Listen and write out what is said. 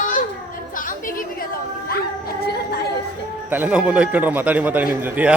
ತಲೆನೋವು ಬಂದು ಹೋಯ್ಕೊಂಡ್ರೆ ಮಾತಾಡಿ ಮಾತಾಡಿ ನಿಮ್ಮ ಜೊತೆ.